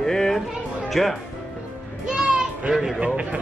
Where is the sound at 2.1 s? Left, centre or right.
Centre.